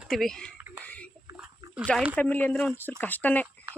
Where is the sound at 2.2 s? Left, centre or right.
Centre.